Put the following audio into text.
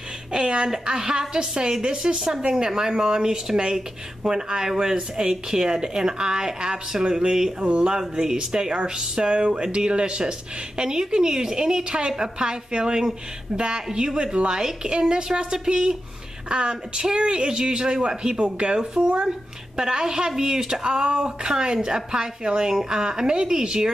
And I have to say, this is something that my mom used to make when I was a kid, and I absolutely love these. They are so delicious. And you can use any type of pie filling that you would like in this recipe. Cherry is usually what people go for, but I have used all kinds of pie filling. I made these years